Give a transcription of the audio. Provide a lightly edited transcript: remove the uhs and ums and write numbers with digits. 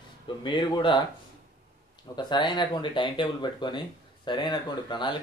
So మీరు కూడా ఒక సరైనటువంటి టైం టేబుల్ పెట్టుకొని సరైనటువంటి ప్రణాళిక.